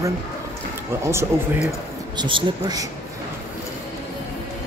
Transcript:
Well, also over here, some slippers.